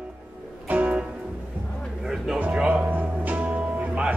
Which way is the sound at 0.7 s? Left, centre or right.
Right.